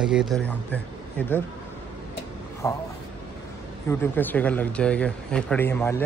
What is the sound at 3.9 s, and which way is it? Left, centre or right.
Speech, centre.